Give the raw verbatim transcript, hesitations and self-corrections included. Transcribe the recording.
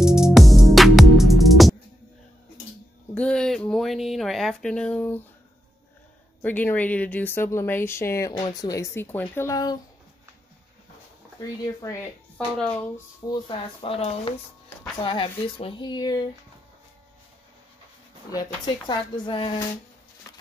Good morning or afternoon. We're getting ready to do sublimation onto a sequin pillow. Three different photos, full-size photos. So I have this one here. We got the TikTok design.